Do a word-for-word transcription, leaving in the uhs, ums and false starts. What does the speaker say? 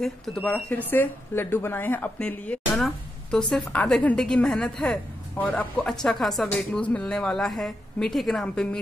तो दोबारा फिर से लड्डू बनाए हैं अपने लिए, है ना। तो सिर्फ आधे घंटे की मेहनत है और आपको अच्छा खासा वेट लूज मिलने वाला है। मीठे के नाम पे मीठा।